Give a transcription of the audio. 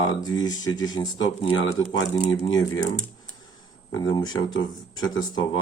210 stopni, ale dokładnie nie wiem. Będę musiał to przetestować.